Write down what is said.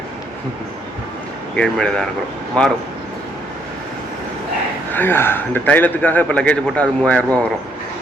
ஏழ்மையில தான் இருக்கிறோம். மாறும். இந்த தைலத்துக்காக இப்போ லக்கேஜ் போட்டால் அது 3000 ரூபா வரும்.